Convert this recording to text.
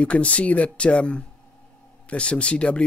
You can see that there's some CW.